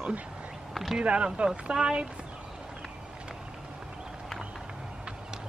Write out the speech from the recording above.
Do that on both sides.